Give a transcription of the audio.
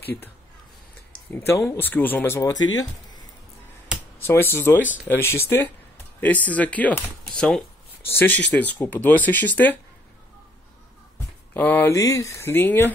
Makita. Então, os que usam a mesma bateria são esses dois, LXT. Esses aqui, ó, são CXT, desculpa, dois CXT. Ali, linha.